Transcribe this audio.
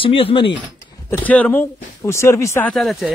580 ال thermos وال service تاعها تاع لاتاي.